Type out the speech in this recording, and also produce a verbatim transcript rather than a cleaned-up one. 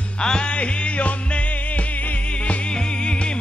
I hear your name.